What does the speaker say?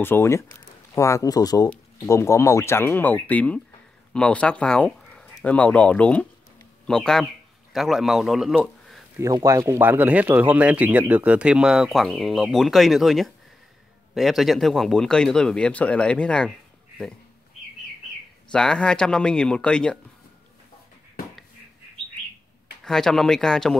Số nhé. Hoa cũng sổ số, gồm có màu trắng, màu tím, màu sắc pháo, màu đỏ đốm, màu cam, các loại màu nó lẫn lộn. Thì hôm qua em cũng bán gần hết rồi, hôm nay em chỉ nhận được thêm khoảng 4 cây nữa thôi nhé. Đấy, em sẽ nhận thêm khoảng 4 cây nữa thôi bởi vì em sợ là em hết hàng. Đấy. Giá 250.000 một cây nhé. 250k cho một.